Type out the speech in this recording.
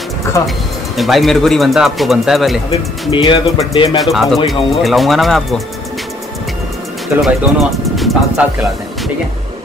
खा। नहीं भाई मेरे को नहीं बनता, आपको बनता है पहले। अबे मेरा तो बर्थडे है, मैं तो खाऊंगा ही खाऊंगा। खिलाऊंगा ना मैं आपको। चलो भाई दोनों साथ साथ खिलाते हैं, ठीक है।